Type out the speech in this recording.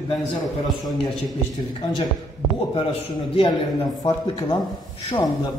Benzer operasyon gerçekleştirdik. Ancak bu operasyonu diğerlerinden farklı kılan şu anda